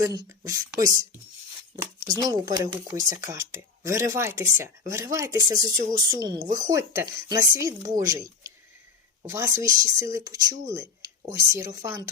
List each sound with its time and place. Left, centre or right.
0.0 s speech: centre